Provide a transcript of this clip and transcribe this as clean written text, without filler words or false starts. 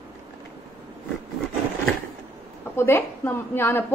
അപ്പോൾ ദേ ഞാനപ്പോൾ.